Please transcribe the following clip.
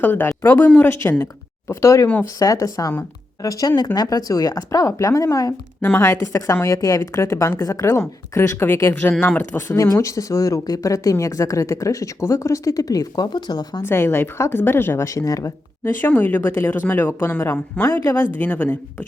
Далі. Пробуємо розчинник. Повторюємо все те саме. Розчинник не працює, а справа плями немає. Намагаєтесь так само, як і я, відкрити банки з акрилом, кришка в яких вже намертво сидить. Не мучте свої руки і перед тим, як закрити кришечку, використайте плівку або целофан. Цей лайфхак збереже ваші нерви. Ну що, мої любителі розмальовок по номерам, маю для вас дві новини.